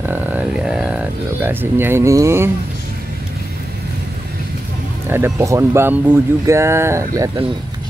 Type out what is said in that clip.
Nah, lihat lokasinya ini. Ada pohon bambu juga kelihatan.